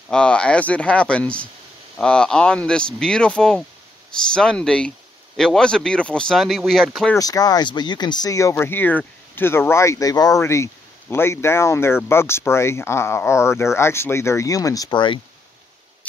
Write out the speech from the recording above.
As it happens, on this beautiful Sunday. It was a beautiful Sunday. We had clear skies, but you can see over here to the right, they've already laid down their bug spray, or their human spray.